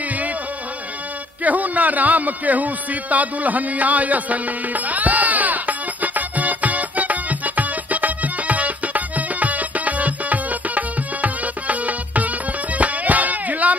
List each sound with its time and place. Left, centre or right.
1.4 s music: right